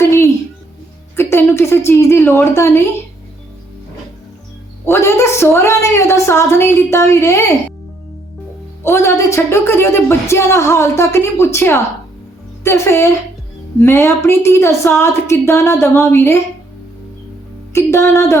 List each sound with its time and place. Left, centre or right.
1.1 s a sound: centre
4.9 s speech: centre
8.8 s speech: centre
17.7 s speech: centre